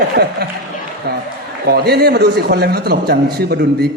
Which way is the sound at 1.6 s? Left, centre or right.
Right.